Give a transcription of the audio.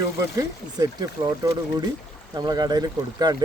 രൂപക്ക് സെറ്റ് ഫ്ലോട്ടോട് കൂടി നമ്മളെ കടയിൽ കൊടുക്കാണ്ട്.